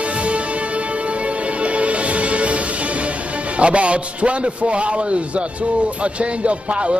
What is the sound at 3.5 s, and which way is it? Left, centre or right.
A man's voice, right.